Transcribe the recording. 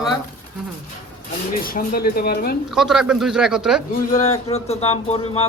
আপনি নিঃসন্দেহে নিতে পারবেন। কত রাখবেন দুই জোড়া একত্রে? দুই জোড়া একত্রে দাম পড়বে।